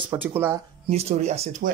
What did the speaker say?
Particular news story as it were.